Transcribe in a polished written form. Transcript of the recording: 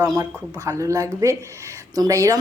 আমার খুব ভালো লাগবে। তোমরা এরম।